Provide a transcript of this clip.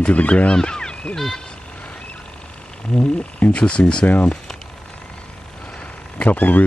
To the ground. Interesting sound. Coupled with